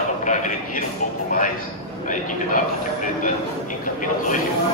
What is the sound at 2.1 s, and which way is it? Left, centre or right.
A man's voice, left.